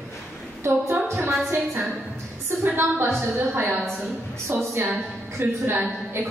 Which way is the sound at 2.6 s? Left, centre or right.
Right.